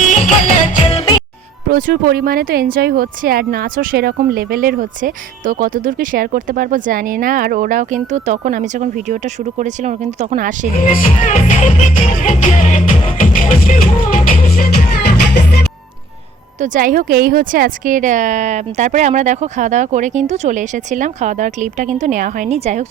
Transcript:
প্রচুর পরিমাণে তো এনজয় হচ্ছে, আর নাচও সেরকম লেভেলের হচ্ছে। তো কতদূর কি শেয়ার করতে পারবো জানি না। আর ওরাও কিন্তু তখন আমি যখন ভিডিওটা শুরু করেছিলাম ওরা কিন্তু তখন আসেনি। তো যাই হোক, এই হচ্ছে আজকের। তারপরে আমরা দেখো খাওয়া দাওয়া করে কিন্তু চলে এসেছিলাম। খাওয়া দাওয়ার ক্লিপটা কিন্তু নেওয়া হয়নি। যাই হোক।